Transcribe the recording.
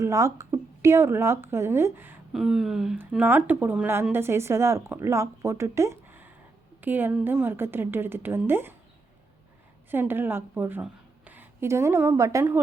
Lock, குட்டியாக ஒரு lock, அது வந்து நாட்டு போடுவோம்ல, அந்த சைஸில் தான் இருக்கும். லாக் போட்டுட்டு கீழேருந்து மறுக்க த்ரெட் எடுத்துகிட்டு வந்து சென்டரில் லாக் போடுறோம். இது வந்து நம்ம பட்டன் ஹோல்.